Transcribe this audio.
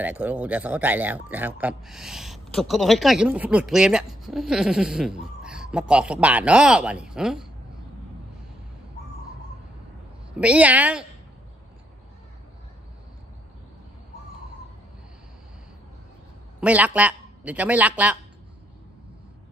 หลายคนก็คงจะเข้าใจแล้วนะครับกับ สุขเขาบอกให้ใกล้จะหลุดเฟรมเนี่ย มากอกสักบาทเนาะวันนี้ ไม่ยัง ไม่รักแล้วเดี๋ยวจะไม่รักแล้ว